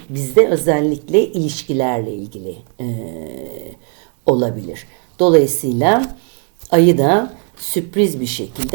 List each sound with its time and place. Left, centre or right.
0.0 s a woman's voice: centre
0.3 s speech: centre
4.3 s speech: centre
5.8 s speech: centre